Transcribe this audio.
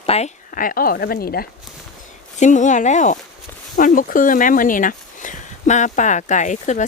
ไปไอออกได้บัดนี้ได้ สิเมื่อแล้ว มันบ่คือแม่มื้อนี้นะ มาป่าไก่ขึ้นว่า